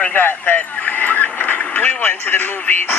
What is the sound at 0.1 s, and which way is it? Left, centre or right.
Speech, left.